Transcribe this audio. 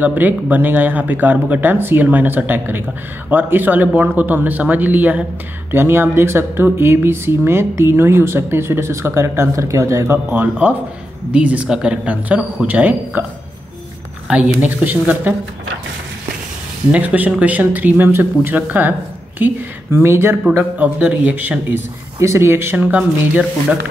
Break, बनेगा यहाँ पे carbocation, Cl- attack करेगा। और इस वाले बॉन्ड को तो हमने समझ ही लिया है, तो यानी आप देख सकते हो ABC में तीनों ही हो सकते हैं, इस वजह से इसका करेक्ट आंसर क्या हो जाएगा, all of these इसका करेक्ट आंसर हो जाएगा। आइए नेक्स्ट क्वेश्चन करते हैं। Next question, question 3 में हमसे पूछ रखा है कि major product of the reaction is, इस रिएक्शन का मेजर प्रोडक्ट।